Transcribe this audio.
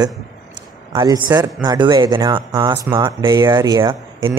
Ulcer, നടുവേദന, asthma, diarrhoea.